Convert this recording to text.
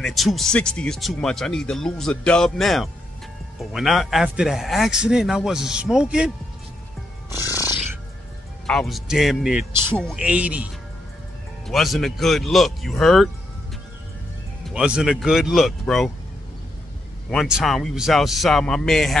And 260 is too much. I need to lose a dub now. But after that accident and I wasn't smoking, I was damn near 280. Wasn't a good look, you heard? Wasn't a good look, bro. One time we was outside, my man had